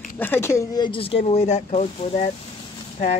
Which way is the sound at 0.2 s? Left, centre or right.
Centre.